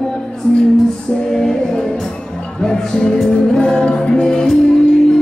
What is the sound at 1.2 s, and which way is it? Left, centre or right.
Music, centre.